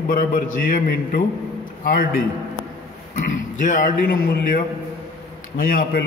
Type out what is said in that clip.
બરાબર GM into RD, જે આરડીનું મૂલ્ય અહીંયા આપેલું.